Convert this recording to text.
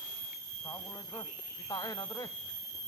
Sabo le tre, kita na tre.